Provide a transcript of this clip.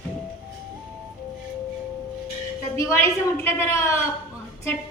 तर दिवाळीचं म्हटलं तर.